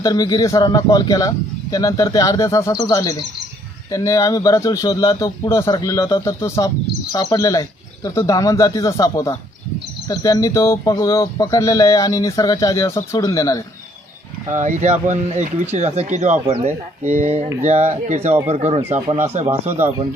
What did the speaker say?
तर मी गिरी सरांना कॉल केला. त्यानंतर ते अर्ध्या तासातच आलेले. त्यांनी आम्ही बराच वेळ शोधला, तो पुढं सरकलेला होता, तर तो साप सापडलेला आहे. तर तो धामण जातीचा साप होता. तर त्यांनी तो पकडलेला आहे आणि निसर्गाच्या अधिवासात सोडून देणार आहे. इथे आपण एक विशेष असं किट वापरले की ज्या किटचा वापर करून सापांना असं भासवतो आपण.